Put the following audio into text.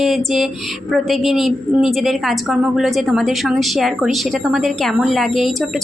যে প্রত্যেকদিন নিজেদের কাজকর্মগুলো যে তোমাদের সঙ্গে শেয়ার করি, সেটা তোমাদের কেমন লাগে, এই ছোট্ট।